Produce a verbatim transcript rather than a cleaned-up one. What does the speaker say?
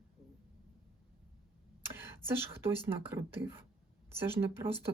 Це ж хтось накрутив. Це ж не просто.